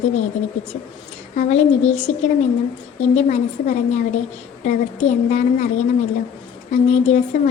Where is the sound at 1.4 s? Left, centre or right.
Left.